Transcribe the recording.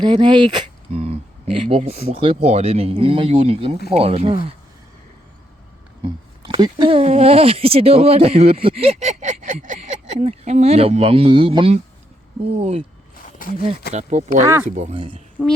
ได้แน่อีก บ่เคยพ้อเด้นี่ นี่มาอยู่นี่ก็มันพ้อแล้วนี่ เออ จะดูว่า ตกใจเบิด ไอ้มือ อย่าหวังมือมัน โอ้ย กัดบ่ปล่อย สิบอกให้ ม